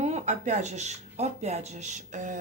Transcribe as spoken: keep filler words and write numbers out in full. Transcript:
Ну, опять же ж, опять же ж, е,